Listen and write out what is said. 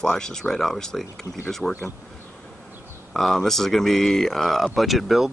Flashes red, obviously. The computer's working. This is going to be a budget build.